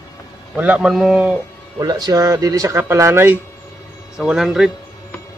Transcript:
Wala man mo, wala siya, dili siya kapalanay sa 100.